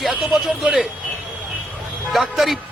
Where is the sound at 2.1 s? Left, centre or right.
Centre.